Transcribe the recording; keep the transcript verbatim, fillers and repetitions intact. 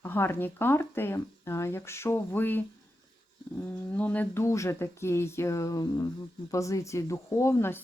Гарні карти. Якщо ви, ну, не дуже такий е, позиції духовності,